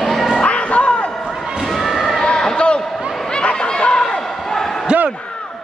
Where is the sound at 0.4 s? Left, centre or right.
Left.